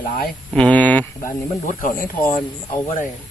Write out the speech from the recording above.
หลาย อืม บ้านนี้มันหลุดเข้าในทอนเอาบ่ได้